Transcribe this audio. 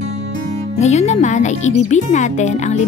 Ngayon naman ay ibibit natin ang